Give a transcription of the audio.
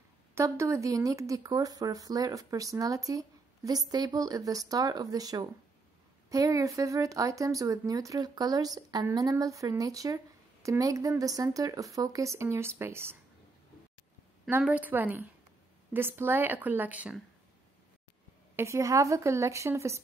Topped with unique decor for a flair of personality, this table is the star of the show. Pair your favorite items with neutral colors and minimal furniture to make them the center of focus in your space. Number 20. Display a collection. If you have a collection of